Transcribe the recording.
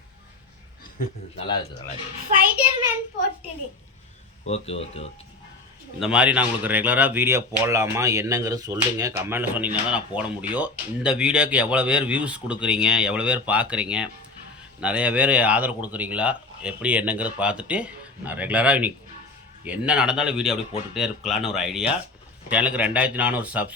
நல்லா இருக்குது, நல்லா இருக்குது. ஸ்பைடர்மேன் போட்டுது. Okay okay okay. இந்த மாதிரி நான் உங்களுக்கு ரெகுலராக வீடியோ போடலாமா என்னங்கிறது சொல்லுங்கள். கமெண்ட்டில் சொன்னீங்கன்னா தான் நான் போட முடியும். இந்த வீடியோக்கு எவ்வளோ பேர் வியூஸ் கொடுக்குறீங்க, எவ்வளோ பேர் பார்க்குறீங்க, நிறைய பேர் ஆதரவு கொடுக்குறீங்களா, எப்படி என்னங்கிறத பார்த்துட்டு நான் ரெகுலராக இன்னைக்கு என்ன நடந்தாலும் வீடியோ அப்படி போட்டுகிட்டே இருக்கலான்னு ஒரு ஐடியா. சேனலுக்கு 2400 சப்ஸ்.